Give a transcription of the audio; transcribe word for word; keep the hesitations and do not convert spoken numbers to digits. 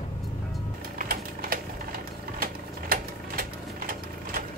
(no speech)